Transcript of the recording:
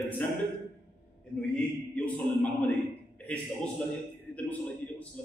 ال sample انه إيه يوصل للمعلومة دي، بحيث لو وصل يقدر يوصل.